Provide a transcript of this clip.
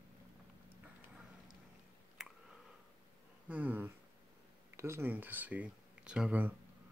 Does need to see to have a.